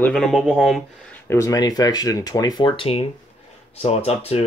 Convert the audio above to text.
Live in a mobile home. It was manufactured in 2014, so it's up to